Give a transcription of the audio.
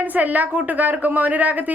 എല്ലാ കൂട്ടുകാർക്കും മൗനരാഗത്തിൽ.